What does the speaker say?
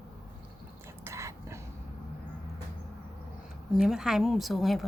บรรยากาศ วันนี้มาถ่ายมุมสูงให้